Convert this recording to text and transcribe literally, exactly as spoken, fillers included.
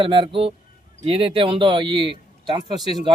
మేరకు ఏదైతే ఉందో ఈ ట్రాన్స్ఫర్ స్టేషన్.